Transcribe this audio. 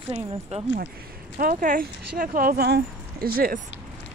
Seam and stuff. I'm like, oh, okay, she got clothes on. It's just.